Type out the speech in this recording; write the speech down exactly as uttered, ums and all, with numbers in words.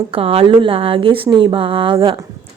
కాళ్ళు లాగేసినాయి బాగా.